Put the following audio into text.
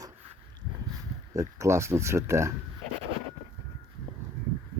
Як класно цвіте.